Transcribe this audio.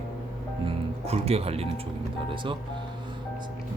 굵게 갈리는 쪽입니다. 그래서